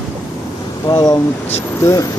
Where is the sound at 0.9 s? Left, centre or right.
Left.